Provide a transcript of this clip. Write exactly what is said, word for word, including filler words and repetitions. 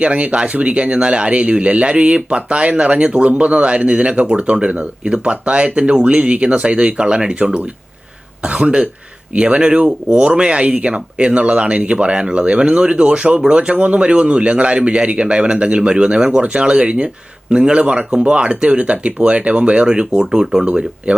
ഇറങ്ങി കാശ് പിരിക്കാൻ ചെന്നാൽ ആരേലും ഇല്ല. എല്ലാവരും ഈ പത്തായം നിറഞ്ഞ് തുളുമ്പുന്നതായിരുന്നു ഇതിനൊക്കെ കൊടുത്തോണ്ടിരുന്നത്. ഇത് പത്തായത്തിന്റെ ഉള്ളിലിരിക്കുന്ന സഹിതം ഈ കള്ളൻ അടിച്ചോണ്ട് പോയി. അതുകൊണ്ട് യവനൊരു ഓർമ്മയായിരിക്കണം എന്നുള്ളതാണ് എനിക്ക് പറയാനുള്ളത്. യവനൊന്നും ഒരു ദോഷമോ ഇവിടെ വെച്ചങ്ങൊന്നും വരുമൊന്നുമില്ല. നിങ്ങളാരും വിചാരിക്കേണ്ട യവൻ എന്തെങ്കിലും വരുമെന്ന്. യവൻ കുറച്ച് നാൾ കഴിഞ്ഞ് നിങ്ങൾ മറക്കുമ്പോൾ അടുത്ത ഒരു തട്ടിപ്പുമായിട്ട് യവൻ വേറൊരു കോട്ട് ഇട്ടുകൊണ്ട് വരും. യവൻ.